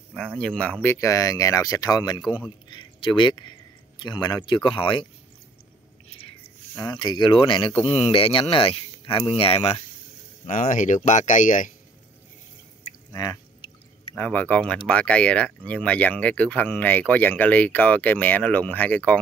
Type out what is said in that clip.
Đó, nhưng mà không biết ngày nào xịt thôi mình cũng chưa biết, chứ mình chưa có hỏi. Đó, thì cái lúa này nó cũng đẻ nhánh rồi, 20 ngày mà. Nó thì được 3 cây rồi. Nè. Đó, bà con mình 3 cây rồi đó, nhưng mà dằn cái cử phân này có dằn kali coi cây mẹ nó lùn, hai cây con.